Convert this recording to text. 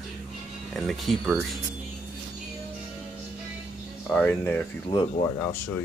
And the keepers are in there. If you look, watch, I'll show you.